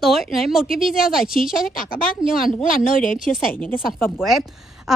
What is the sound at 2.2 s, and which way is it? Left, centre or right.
Speech, centre.